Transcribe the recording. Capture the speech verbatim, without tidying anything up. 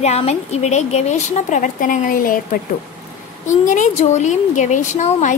രാമൻ ഇവിടെ ഗവേഷണ പ്രവർത്തനങ്ങളിലേർപ്പെട്ടു. ഇങ്ങനെ ജോലിയും ഗവേഷണവുമായി.